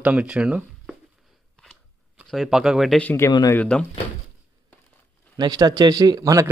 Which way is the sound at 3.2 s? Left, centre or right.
Left.